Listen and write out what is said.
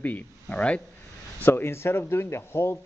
be, all right? So instead of doing the whole